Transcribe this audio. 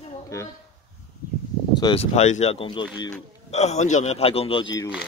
OK，这也是拍一下工作记录，很久没拍工作记录了。